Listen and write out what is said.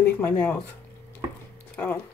Underneath my nails. So.